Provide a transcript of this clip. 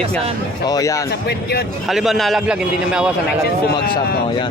Nga. Oh, yan. Sa puwet yun. Halimbawa nalaglag, hindi na maiwasan, nalaglag, bumagsak. Oh, yan.